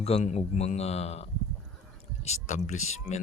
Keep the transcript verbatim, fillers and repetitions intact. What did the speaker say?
Og mga establishment.